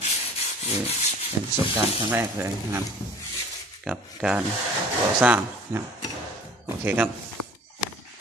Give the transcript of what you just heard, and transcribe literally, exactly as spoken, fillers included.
คือเป็นประสบการณ์ครั้งแรกเลยนะครับ กับการก่อสร้างนะครับ โอเคครับ